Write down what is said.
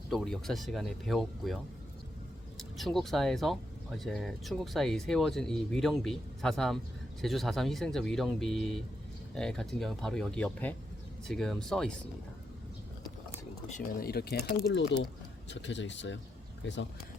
또 우리 역사 시간에 배웠고요. 충국사에서 이제 충국사에 세워진 이 위령비 4.3 제주 4.3 희생자 위령비 같은 경우는 바로 여기 옆에 지금 써 있습니다. 지금 보시면은 이렇게 한글로도 적혀져 있어요. 그래서